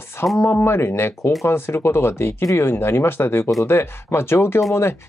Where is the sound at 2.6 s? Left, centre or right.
Left.